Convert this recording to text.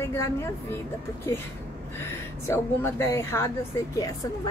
Alegrar minha vida, porque se alguma der errado, eu sei que essa não vai.